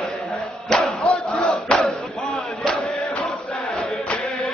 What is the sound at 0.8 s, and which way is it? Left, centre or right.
Battle cry, left.